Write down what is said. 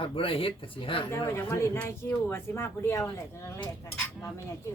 บ่ได้เฮ็ดแต่สิหา เจ้าว่าอยากมาเล่นนายคิวว่าสิมาผู้เดียวนั่นแหละตอนแรกๆกันว่าแม่ใหญ่จื้อ